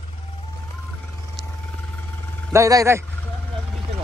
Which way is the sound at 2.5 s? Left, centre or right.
Centre.